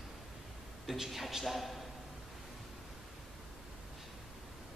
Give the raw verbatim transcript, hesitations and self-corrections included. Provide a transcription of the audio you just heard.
Did you catch that?